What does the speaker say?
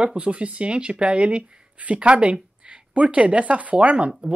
O suficiente para ele ficar bem. Porque dessa forma